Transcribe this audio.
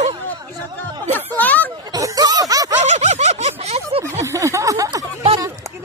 Aswang!